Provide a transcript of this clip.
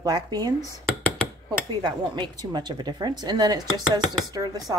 Black beans. Hopefully that won't make too much of a difference. And then it just says to stir this